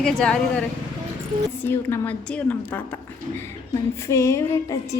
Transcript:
ಜಾರಿದ್ದಾರೆ. ಇವ್ರು ನಮ್ಮ ಅಜ್ಜಿ, ಇವ್ರು ನಮ್ಮ ತಾತ. ನನ್ನ ಫೇವ್ರೆಟ್ ಅಜ್ಜಿ.